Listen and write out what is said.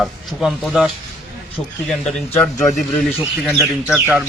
সুকান্ত দাস শক্তি কেন্দ্রের in charge, Joydeep rally শক্তি কেন্দ্রের in charge. 4।